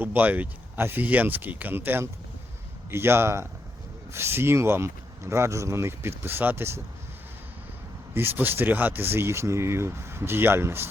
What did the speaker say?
Рубають офігенський контент. І я всім вам раджу на них підписатися і спостерігати за їхньою діяльністю.